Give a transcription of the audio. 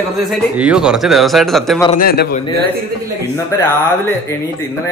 അയ്യോ, കുറച്ച് ദിവസമായിട്ട് സത്യം പറഞ്ഞ എന്റെ പൊന്നു, ഇന്നത്തെ രാവിലെ എണീറ്റ് ഇന്നലെ.